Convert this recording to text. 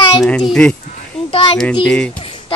90, 20।